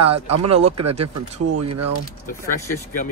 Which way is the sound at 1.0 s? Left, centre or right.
Right.